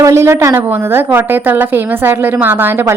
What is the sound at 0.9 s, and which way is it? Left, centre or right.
A woman's voice, right.